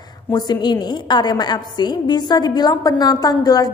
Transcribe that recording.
Musim ini, Arema FC bisa dibilang penantang gelar.